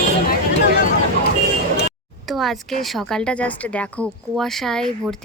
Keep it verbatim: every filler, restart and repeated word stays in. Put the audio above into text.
তো আজকে সকালটা জাস্ট দেখো, কুয়াশায় ভর্তি।